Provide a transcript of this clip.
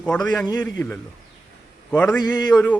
കോടതി അംഗീകരിക്കില്ലല്ലോ. കോടതി ഈ ഒരു